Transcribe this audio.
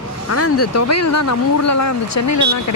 ஆனால் இந்த துவையல் தான் நம்ம ஊர்லலாம், அந்த சென்னையிலலாம்.